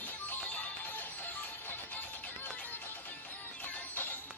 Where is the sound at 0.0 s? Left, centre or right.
Left.